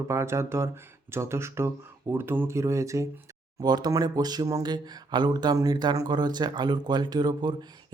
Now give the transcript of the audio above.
বাজার দর যথেষ্ট ঊর্ধ্বমুখী রয়েছে। বর্তমানে পশ্চিমবঙ্গে আলুর দাম নির্ধারণ করা হচ্ছে আলুর কোয়ালিটির ওপর।